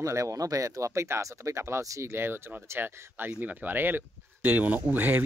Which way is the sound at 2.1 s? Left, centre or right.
Right.